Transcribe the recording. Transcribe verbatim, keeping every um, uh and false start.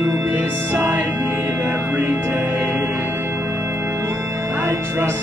Beside me every day. I trust.